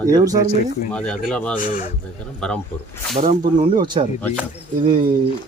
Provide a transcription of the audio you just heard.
ఏ ఊరు సార్ మీది? మాది ఆదిలాబాద్ దగ్గర బరంపూర్. బరంపూర్ నుండి వచ్చారు. ఇది.